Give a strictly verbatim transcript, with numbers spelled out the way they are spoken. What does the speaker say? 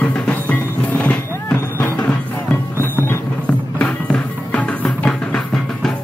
(no speech)